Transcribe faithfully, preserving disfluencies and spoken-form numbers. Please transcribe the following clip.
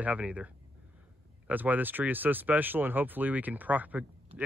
Haven't either. That's why this tree is so special, and hopefully we can propagate.